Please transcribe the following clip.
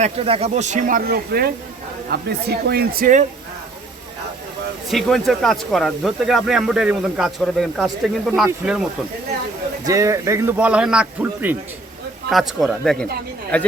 একটা দেখাবো সীমারের উপরে আপনি সিকোয়েন্সের কাজ করা, ধরতে গেলে আপনি এমব্রয়ডারির মতন কাজ করা। দেখেন কাজটা কিন্তু নাকফুলের মতন, যে এটা কিন্তু বলা হয় নাকফুল প্রিন্ট কাজ করা। দেখেন এই যে।